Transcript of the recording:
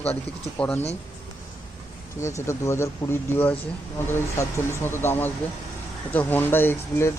গাড়িতে কিছু করার নেই, ঠিক আছে। এটা 2020 ডিও আছে, তোমাদের ওই 47 মতো দাম আসবে। আচ্ছা, Honda x blade.